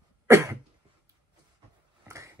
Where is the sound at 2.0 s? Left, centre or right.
Right.